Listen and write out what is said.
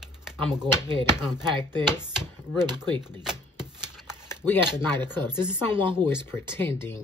I'm gonna go ahead and unpack this really quickly. We got the Knight of Cups. This is someone who is pretending.